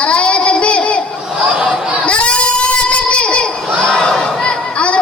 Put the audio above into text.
নারায়ে তাকবীর, নারায়ে তাকবীর। আমাদের।